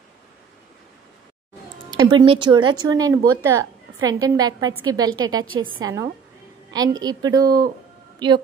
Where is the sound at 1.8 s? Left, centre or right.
Centre.